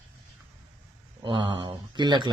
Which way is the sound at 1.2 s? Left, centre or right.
Right.